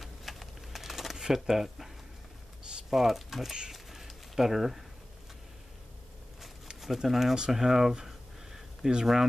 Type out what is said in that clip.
Fit that spot much better. But then I also have these round.